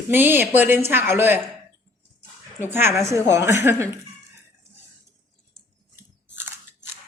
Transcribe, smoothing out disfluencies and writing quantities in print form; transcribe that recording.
มี เปิดลิ้นชักเอาเลย ลูกค้ามาซื้อของ